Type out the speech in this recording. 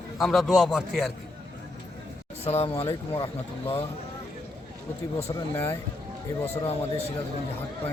আমরা দোয়া প্রার্থী আর কি। আসসালামু আলাইকুম রহমতুল্লাহ। প্রতি বছরের ন্যায় এবছরও আমাদের সিরাজগঞ্জ হাট।